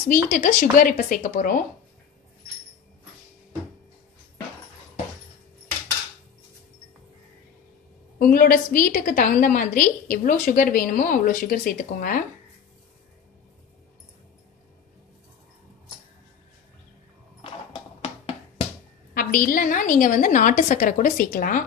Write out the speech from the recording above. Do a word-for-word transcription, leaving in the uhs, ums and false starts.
ஸ்வீட்டுக்கு sugar இப்போ சேர்க்க போகிறோம். உங்களோட ஸ்வீட்டுக்கு தகுந்த மாதிரி எவ்வளோ சுகர் வேணுமோ அவ்வளோ சுகர் சேர்த்துக்கோங்க. அப்படி இல்லைன்னா நீங்கள் வந்து நாட்டு சர்க்கரை கூட சேர்க்கலாம்.